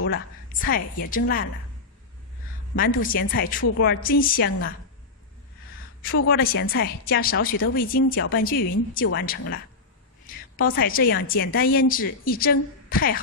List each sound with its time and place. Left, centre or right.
0.0 s a woman's voice: left
2.8 s a woman's voice: left
6.0 s a woman's voice: left
10.6 s a woman's voice: left